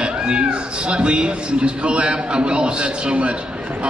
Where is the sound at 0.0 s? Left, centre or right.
Right.